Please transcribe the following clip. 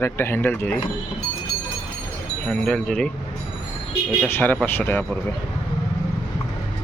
একটা হ্যান্ডেল জুড়ি, হ্যান্ডেল জুড়ি, এটা 550 টাকা পড়বে।